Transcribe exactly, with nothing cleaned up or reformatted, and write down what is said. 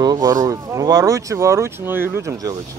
Воруют. Ну воруйте, воруйте, но и людям делайте.